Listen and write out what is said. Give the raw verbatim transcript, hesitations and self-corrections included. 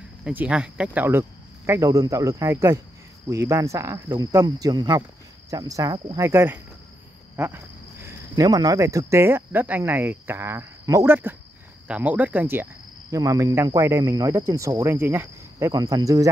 Anh chị ha, cách Tạo Lực, cách đầu đường Tạo Lực hai cây, ủy ban xã Đồng Tâm, trường học, trạm xá cũng hai cây này. Đó. Nếu mà nói về thực tế, đất anh này cả mẫu đất cơ, cả mẫu đất cơ anh chị ạ. Nhưng mà mình đang quay đây mình nói đất trên sổ đây anh chị nhá. Đấy, còn phần dư ra.